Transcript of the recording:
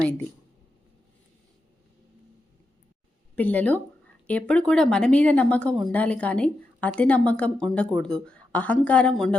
పిల్లలు, ఎప్పుడు కూడా మన మీద నమ్మకం ఉండాలి, కానీ అతి నమ్మకం ఉండకూడదు, అహంకారం.